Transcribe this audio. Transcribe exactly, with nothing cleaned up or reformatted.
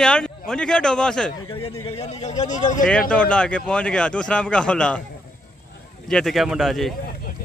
यार उंज खेडो बस। निकल गया निकल गया निकल गया निकल गया। फिर दौड़ ला के पहुंच गया, दूसरा मुकाबला जीत गया मुंडा जी।